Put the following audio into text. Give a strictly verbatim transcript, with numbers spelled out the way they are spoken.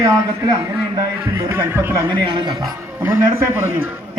യാഗത്തിൽ അങ്ങനെ ഉണ്ടായിട്ടുണ്ട്. ഒരു കൽപ്പത്തിൽ അങ്ങനെയാണ് കഥ. നമ്മൾ നേരത്തെ പറഞ്ഞു.